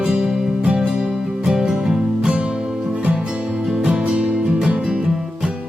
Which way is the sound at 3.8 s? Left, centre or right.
Centre.